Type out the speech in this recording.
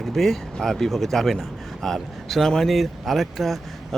থাকবে আর বিভাগে যাবে না। আর সেনাবাহিনীর আরেকটা